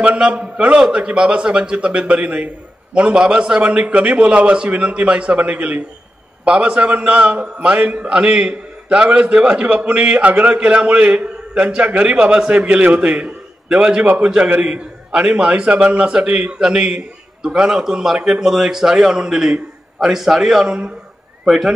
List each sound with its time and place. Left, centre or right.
0.2 s a man's voice: right